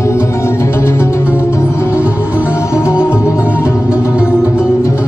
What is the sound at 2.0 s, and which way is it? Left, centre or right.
Music, centre.